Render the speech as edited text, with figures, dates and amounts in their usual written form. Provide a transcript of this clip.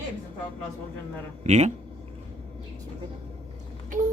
Bizim tavuklar solucanları. Niye?